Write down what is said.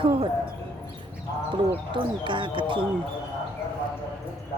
โทษ ปลูกต้นกากะทิง